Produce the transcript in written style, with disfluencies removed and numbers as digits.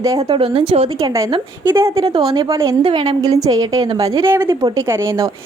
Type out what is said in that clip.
ഇദ്ദേഹത്തോടൊന്നും ചോദിക്കേണ്ട എന്നും ഇദ്ദേഹത്തിന് തോന്നിയ പോലെ എന്ത് വേണമെങ്കിലും ചെയ്യട്ടെ എന്നും പറഞ്ഞ് രേവതി പൊട്ടിക്കരയുന്നു.